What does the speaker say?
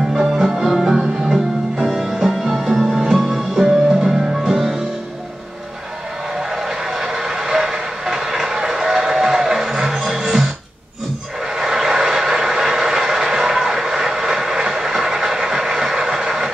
Amado.